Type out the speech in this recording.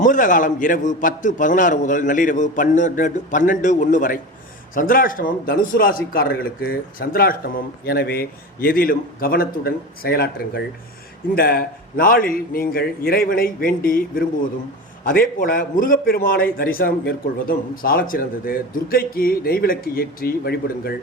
அமிர்த காலம் இரவு 10:16 முதல் நள்ளிரவு 12:01 வரை. சந்திராஷ்டமம் தனுசு ராசிக்காரர்களுக்கு சந்திராஷ்டமம். எனவே எதிலும் கவனத்துடன் செயலாற்றுங்கள். இந்த நாளில் நீங்கள் இறைவனை வேண்டி விரும்புவதும் அதே போல முருகப்பெருமானை தரிசனம் மேற்கொள்வதும் சாலச் சிறந்தது. துர்க்கைக்கு நெய்விளக்கு ஏற்றி வழிபடுங்கள்.